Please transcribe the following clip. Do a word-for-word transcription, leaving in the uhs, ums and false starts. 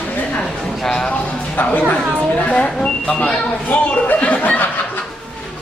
ครับ ต่างวิ่งต่างไม่ได้ ต้องมา โง่ด้วย